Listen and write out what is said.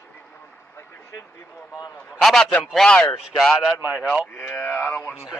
Like there shouldn't be more mono. How about them pliers, Scott? That might help. Yeah, I don't want to stick.